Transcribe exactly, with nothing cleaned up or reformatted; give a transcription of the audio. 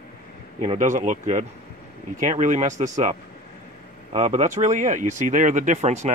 You know, doesn't look good. You can't really mess this up. Uh, but that's really it. You see there the difference now.